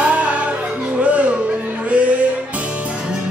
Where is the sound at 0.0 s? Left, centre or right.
Centre.